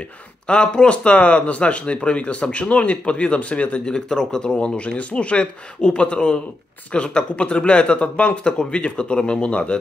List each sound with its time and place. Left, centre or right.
0.5 s speech: centre